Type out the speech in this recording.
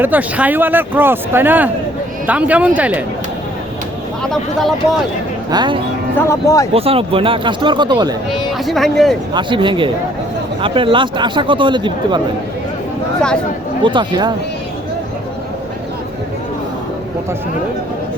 এটা তো শাহিওয়ালের ক্রস, তাই না? দাম কেমন চাইলেন? হ্যাঁ, 95 না? কাস্টমার কত বলে? 80 ভেঙে। 80 ভেঙে। আপনার লাস্ট আশা কত হলে দিতে পারবেন? 85। হ্যাঁ, 85 হলে।